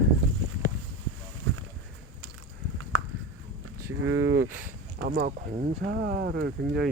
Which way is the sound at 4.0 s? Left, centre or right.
Right.